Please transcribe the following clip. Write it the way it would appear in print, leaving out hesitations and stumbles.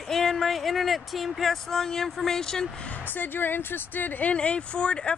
And my internet team passed along your information, said you were interested in a Ford.